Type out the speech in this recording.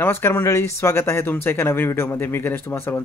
नमस्कार मंडळी, स्वागत आहे तुमचं एका नवीन व्हिडिओमध्ये. मी गणेश तुम्हा सर्वांचं.